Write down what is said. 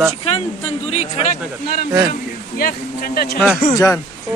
چکن تندوری کڑک، نرم گرم، یخ، ٹھنڈا چای. جان.